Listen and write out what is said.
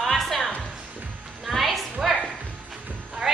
Awesome. Nice work. All right.